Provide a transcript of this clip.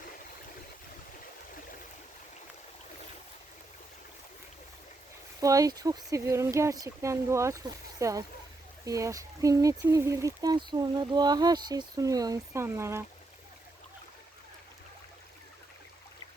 Doğayı çok seviyorum. Gerçekten doğa çok güzel bir yer. Kıymetini bildikten sonra doğa her şeyi sunuyor insanlara.